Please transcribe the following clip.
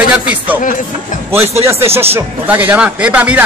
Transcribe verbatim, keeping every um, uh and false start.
Enseña el pisto. Pues esto ya está soso. Total, que llama. Pepa, mira.